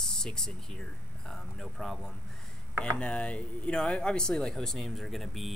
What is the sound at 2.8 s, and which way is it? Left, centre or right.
Speech, left.